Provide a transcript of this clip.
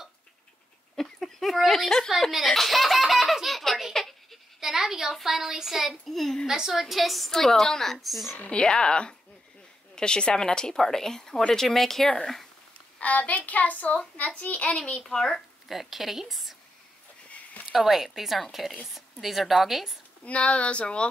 For at least 5 minutes, it was a normal tea party. Then Abigail finally said, my sword tastes like donuts. Yeah, because she's having a tea party. What did you make here? A big castle. That's the enemy part. Got kitties. Oh wait, these aren't kitties. These are doggies? No, those are wolves.